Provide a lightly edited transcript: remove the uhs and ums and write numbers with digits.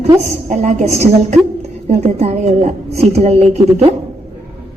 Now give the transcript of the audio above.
എല്ലാ ഗസ്റ്റുകൾക്കും നിങ്ങൾക്ക് താഴെയുള്ള സീറ്റുകളിലേക്ക് ഇരിക്കാം.